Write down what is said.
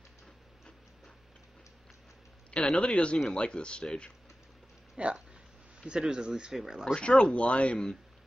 And I know that he doesn't even like this stage. Yeah. He said it was his least favorite last time. Sure Lime.